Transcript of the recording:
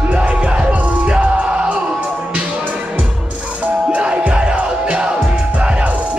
Like I don't know. Like I don't know. I don't.